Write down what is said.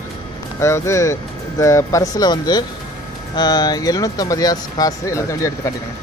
அதாவது இந்த பர்ஸில் வந்து 750 ரியாஸ் காசு எல்லாத்தையும் வெளியே எடுத்து காட்டிடுங்க.